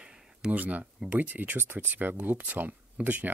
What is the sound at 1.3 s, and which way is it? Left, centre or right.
Speech, right.